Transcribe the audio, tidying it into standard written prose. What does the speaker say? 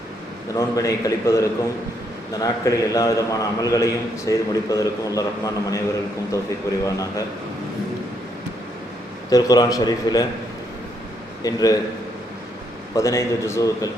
இந்த நோன்பினை கழிப்பதற்கும் இந்த நாட்களில் எல்லா விதமான அமல்களையும் செய்து முடிப்பதற்கும் அல்லாஹ் ரஹ்மான் நம் அனைவருக்கும் தௌஃபீக் புரிவானாக. திருக்குர்ஆன் ஷரீஃபில் இன்று 15 ஜுசுக்கள்.